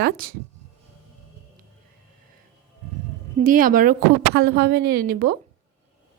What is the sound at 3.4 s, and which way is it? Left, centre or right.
A woman's voice, right.